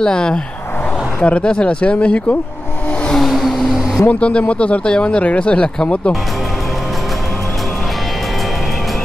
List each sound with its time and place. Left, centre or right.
0.0 s speech: centre
3.2 s vehicle: centre
4.1 s speech: left